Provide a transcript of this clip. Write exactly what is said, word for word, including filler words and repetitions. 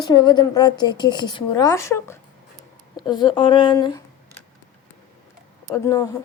Ми будемо брати якихось мурашок з арени. Одного.